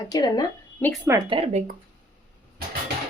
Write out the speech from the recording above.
ಹಾಕಿ ಅದನ್ನು ಮಿಕ್ಸ್ ಮಾಡ್ತಾ ಇರಬೇಕು.